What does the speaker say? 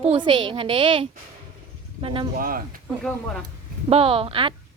ปู่เสกหันเด้ มันนำ ว่า มันเครื่องบ่นะ บ่อัด